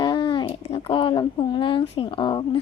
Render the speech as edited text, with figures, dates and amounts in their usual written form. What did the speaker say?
ได้ แล้วก็ลำโพงล่างเสียงออกนะ